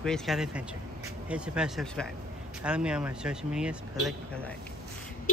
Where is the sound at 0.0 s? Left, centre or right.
Centre.